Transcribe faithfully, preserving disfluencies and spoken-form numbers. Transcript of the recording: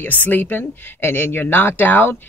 You're sleeping and, and you're knocked out.